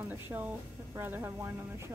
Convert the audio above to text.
On the shelf. I'd rather have wine on the shelf.